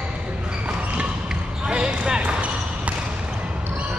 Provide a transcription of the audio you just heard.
Hey, back.